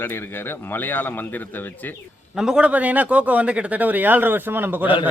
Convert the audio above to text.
இருக்காரு மலையாள மந்திரத்தை வச்சு. நம்ம கூட பார்த்தீங்கன்னா கோகோ வந்து கிட்டத்தட்ட ஒரு 7.5 வருஷமா நம்ம கூட.